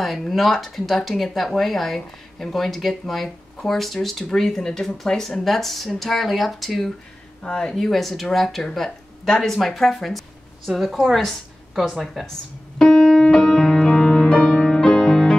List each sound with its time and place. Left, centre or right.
0.0 s speech: centre
7.4 s speech: centre
7.7 s a woman's voice: centre
12.7 s music: centre